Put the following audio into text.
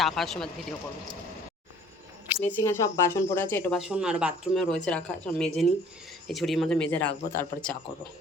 চা খাওয়ার সময় ভিডিও করবো। মেসিংয়ে সব বাসন পড়ে আছে, এটো বাসন আর বাথরুমেও রয়েছে রাখা, সব মেজে নিই, এই ঝুড়ির মধ্যে মেজে রাখবো, তারপরে চা করবো।